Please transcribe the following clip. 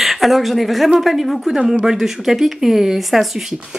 Alors que j'en ai vraiment pas mis beaucoup dans mon bol de Chocapic, mais ça a suffi.